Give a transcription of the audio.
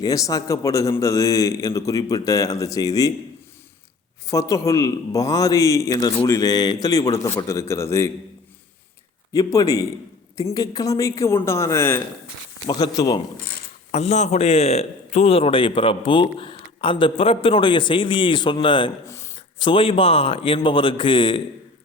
லேசாக்கப்படுகின்றது என்று குறிப்பிட்ட அந்த செய்தி ஃபத்ஹுல் பாரி என்ற நூலிலே தெளிவுபடுத்தப்பட்டிருக்கிறது. இப்படி திங்கட்கிழமைக்கு உண்டான மகத்துவம், அல்லாஹுடைய தூதருடைய பிறப்பு, அந்த பிறப்பினுடைய செய்தியை சொன்ன சுவைபா என்பவருக்கு.